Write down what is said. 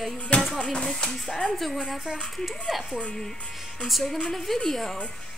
You guys want me to make these signs or whatever, I can do that for you and show them in a video.